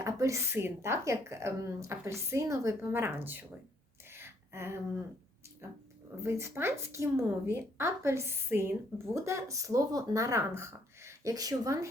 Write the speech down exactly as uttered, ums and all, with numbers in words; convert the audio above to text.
Апельсин, так, як ем, апельсиновий, помаранчевий. Ем, в іспанській мові апельсин буде слово naranja. Якщо в